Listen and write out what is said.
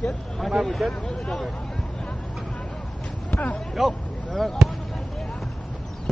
3 19. Go.